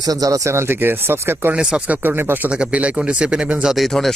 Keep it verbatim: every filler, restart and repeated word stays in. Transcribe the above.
যারা চ্যানেলটিকে সাবস্ক্রাইব করেনি, সাবস্ক্রাইব করেনি, পাশে থাকা বেল আইকনটি চেপে নেবেন, যাতে এই ধরনের।